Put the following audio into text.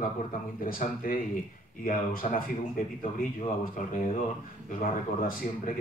Una puerta muy interesante y os ha nacido un Pepito Grillo a vuestro alrededor que os va a recordar siempre.